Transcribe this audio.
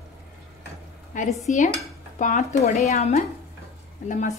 அரிசியை பார்த்து உடையாமல் அந்த